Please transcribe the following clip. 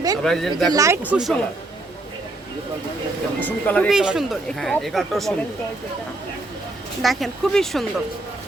এই যে লাইট কুসুম। কুসুম কালার। খুবই সুন্দর। একটু হ্যাঁ, এই কালারটাও সুন্দর। দেখেন, খুবই সুন্দর।